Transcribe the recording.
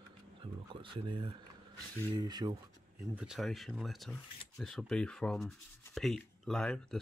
Have a look what's in here. It's the usual invitation letter. This will be from Pete Lau, the